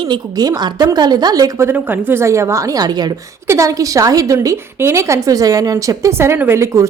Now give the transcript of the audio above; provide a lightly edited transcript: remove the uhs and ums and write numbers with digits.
నీకు గేమ్ అర్థం కాలేదా లేకపోతే నువ్వు కన్ఫ్యూజ్ అయ్యావా అని అడిగాడు. ఇక దానికి షాహిద్ ఉండి నేనే కన్ఫ్యూజ్ అయ్యాను అని చెప్తే సరే నువ్వు వెళ్ళి కూర్చో.